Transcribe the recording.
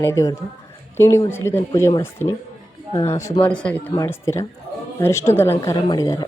ಮನೆ ದೇವ್ರದ್ದು. ತಿಂಗಳಿಗೆ ಒಂದ್ಸಲಿ ನಾನು ಪೂಜೆ ಮಾಡಿಸ್ತೀನಿ. ಸುಮಾರು ದಿವಸ ಆಗಿತ್ತು ಮಾಡಿಸ್ತೀರ. ಅರಿಶಿಣದ ಅಲಂಕಾರ ಮಾಡಿದ್ದಾರೆ.